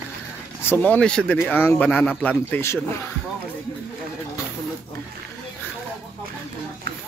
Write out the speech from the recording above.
So mao ni siya diri ang banana plantation.